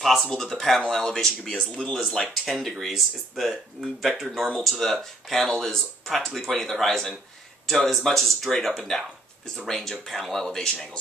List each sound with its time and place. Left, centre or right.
0.0 s speech: centre; by 2.0 s left
2.1 s speech: centre